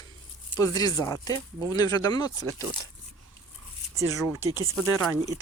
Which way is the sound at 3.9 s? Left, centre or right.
Centre.